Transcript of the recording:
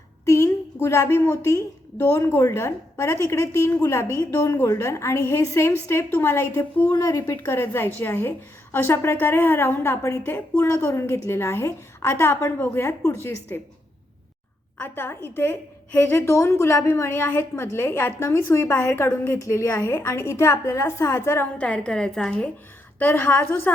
3 गुलाबी मोती, 2 गोल्डन, परत इकडे 3 गुलाबी, 2 गोल्डन आणि हे सेम स्टेप तुम्हाला इथे पूर्ण रिपीट करत जायची आहे. अशा प्रकारे हा राऊंड आपण इथे पूर्ण करून घेतलेला आहे. आता आपण बघूयात पुढची स्टेप. आता इथे हे जे 2 गुलाबी मणी आहेत मधले, यातनं मी सुई बाहेर काढून घेतलेली आहे आणि इथे आपल्याला 6चा राऊंड तयार करायचा आहे. तर हा जो 6